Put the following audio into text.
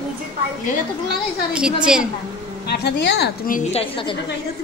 Kitchen. আঠা দিয়া তুমি এটা লাগাই।